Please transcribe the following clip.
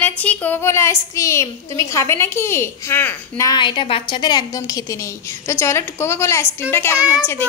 বানাচ্ছি Coca Cola ice cream, তুমি খাবে নাকি? হ্যাঁ। না, এটা বাচ্চাদের একদম খেতে নেই। তো চলো কোকা কোলা আইসক্রিমটা কেমন হচ্ছে।